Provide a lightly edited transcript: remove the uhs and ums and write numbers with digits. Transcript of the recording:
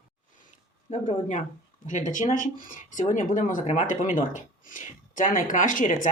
Доброго дня, глядачі наші. Сьогодні будемо закривати помідорки. Це найкращий рецепт.